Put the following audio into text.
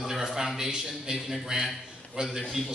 They're a foundation making a grant, whether they're people.